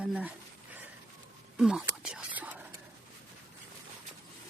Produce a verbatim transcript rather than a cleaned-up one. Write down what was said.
Мене мало часу.